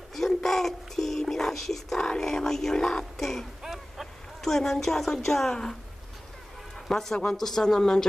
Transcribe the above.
Zampetti, mi lasci stare, voglio il latte. Tu hai mangiato già. Mazza quanto stanno a mangiare.